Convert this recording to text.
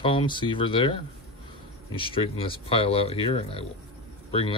Tom Seaver there. Let me straighten this pile out here and I will bring